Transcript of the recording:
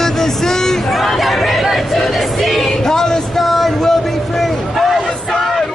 The sea. From the river to the sea. Palestine will be free. Palestine.